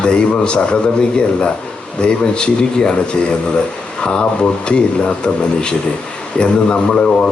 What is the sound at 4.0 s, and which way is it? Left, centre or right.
Speech, left.